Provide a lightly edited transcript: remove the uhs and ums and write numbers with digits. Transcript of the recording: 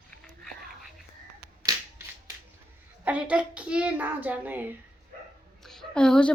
আর এটা কে না জানে? আর হচ্ছে।